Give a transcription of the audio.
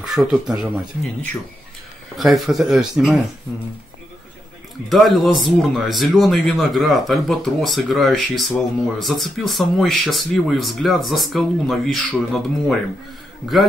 Что тут нажимать? Не, ничего. Хай фото снимает? Даль лазурная, зеленый виноград, альбатрос, играющий с волною. Зацепился мой счастливый взгляд за скалу, нависшую над морем.